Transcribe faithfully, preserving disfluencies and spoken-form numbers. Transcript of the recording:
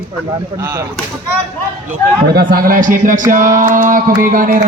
फटका चांगला, क्षेत्ररक्षक वेगाने.